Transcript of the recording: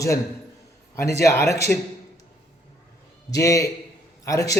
भोजन आणि जे आरक्षित.